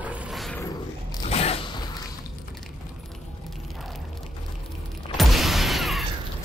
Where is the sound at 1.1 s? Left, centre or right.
Left.